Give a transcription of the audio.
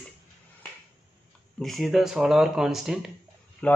This is the solar constant.